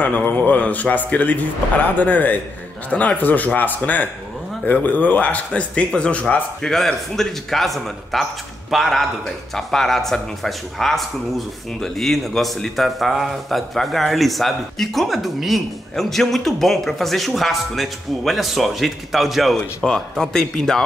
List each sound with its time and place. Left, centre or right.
0.0 s speech: left
6.6 s speech: centre
19.8 s speech: centre